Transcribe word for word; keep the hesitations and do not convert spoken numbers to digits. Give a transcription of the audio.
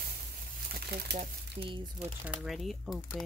I picked up these, which are already open.